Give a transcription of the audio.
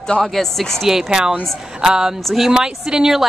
Dog at 68 pounds. So he might sit in your lap.